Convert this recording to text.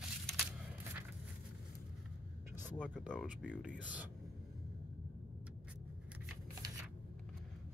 Just look at those beauties.